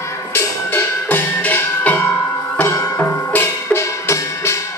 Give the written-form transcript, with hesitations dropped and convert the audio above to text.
(no speech)